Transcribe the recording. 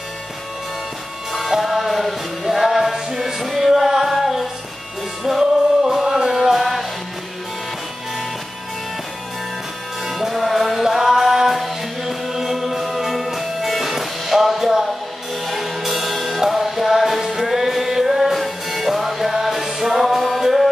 Out of the ashes we rise. There's no one like you. None like you. Our God is greater. Our God is stronger.